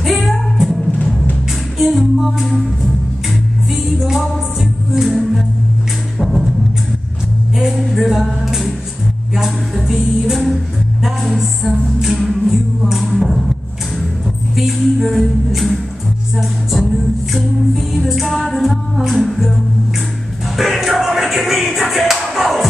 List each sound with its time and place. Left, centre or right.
0.0 s music: centre
1.8 s music: centre
6.1 s a sound: centre
7.5 s music: centre
10.3 s music: centre
14.5 s music: centre